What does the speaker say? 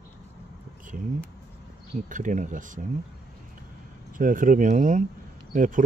이렇게 틀이 나갔어요. 자, 그러면.